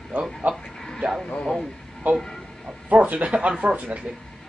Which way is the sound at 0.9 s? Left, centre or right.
Centre.